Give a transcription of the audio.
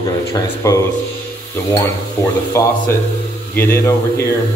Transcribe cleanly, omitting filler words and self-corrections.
We're going to transpose the one for the faucet, get it over here.